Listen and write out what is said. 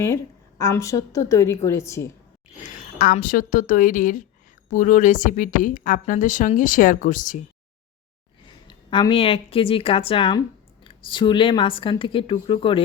এর আমসত্ত্ব তৈরি করেছি। আমসত্ত্ব তৈরির পুরো রেসিপিটি আপনাদের সঙ্গে শেয়ার করছি। আমি 1 কেজি কাঁচা আম ছুলে মাঝখান থেকে টুকরো করে।